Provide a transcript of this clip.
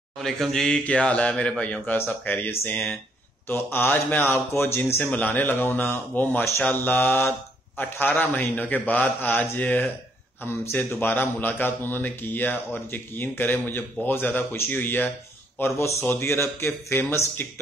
अस्सलाम जी, क्या हाल है मेरे भाइयों का? सब खैरियत से हैं। तो आज मैं आपको जिनसे मिलाने लगा हूँ ना, वो माशाअल्लाह 18 महीनों के बाद आज हमसे दोबारा मुलाकात उन्होंने की है और यकीन करें मुझे बहुत ज़्यादा खुशी हुई है। और वो सऊदी अरब के फेमस।